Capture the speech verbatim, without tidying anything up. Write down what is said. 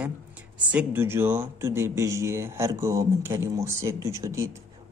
Sec دوجا تو دل بجیه هرگاه من کلمه sec دوجا دید.